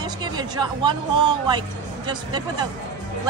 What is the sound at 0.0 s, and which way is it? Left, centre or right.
Speech, centre.